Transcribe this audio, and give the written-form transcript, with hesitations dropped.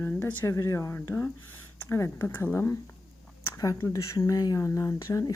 Yönünde çeviriyordu. Evet, bakalım farklı düşünmeye yönlendiren.